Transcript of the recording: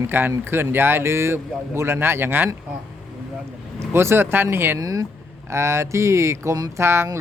การเคลื่อนย้ายหรือบูรณะอย่างนั้น ฮะบูรณะอย่างนั้น โกเซอร์ท่านเห็น ที่กรมทาง